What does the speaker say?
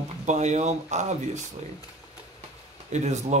Biome, obviously. It is low.